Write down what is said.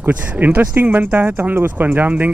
कुछ इंटरेस्टिंग बनता है तो हम लोग उसको अंजाम देंगे।